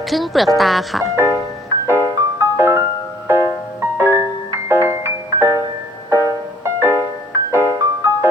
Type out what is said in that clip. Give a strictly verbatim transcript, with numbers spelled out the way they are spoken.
ครึ่งเปลือกตาค่ะ